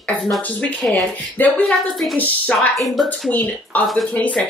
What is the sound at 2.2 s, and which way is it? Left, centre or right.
Speech, left.